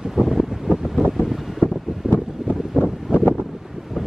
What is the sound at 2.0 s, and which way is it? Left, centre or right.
Wind, centre.